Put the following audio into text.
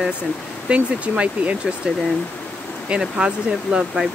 And things that you might be interested in, in a positive love vibration.